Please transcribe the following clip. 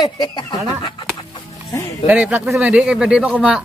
Ana. Dali practice man di kay di ba ko ma.